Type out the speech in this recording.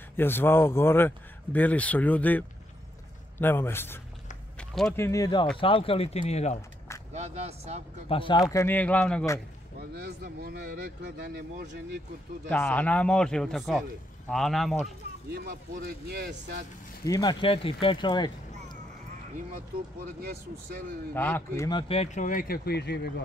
Je zvao gore, bili su ljudi, nema mesta. Ko ti nije dao? Savka li ti nije dao? Da, Savka. Pa Savka nije glavna gore. Pa ne znam, ona je rekla da ne može niko tu da se Da, ona može, ili tako? Useli. A ona može. Ima pored nje sad. Ima četiri, pet čoveka. Ima tu, pored nje su uselili neki. Tako, ima pet čoveka koji žive gore.